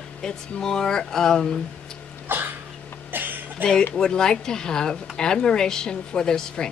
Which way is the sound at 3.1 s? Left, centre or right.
Right.